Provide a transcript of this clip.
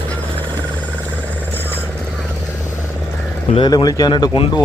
ലേലം വിളിക്കാനായിട്ട്.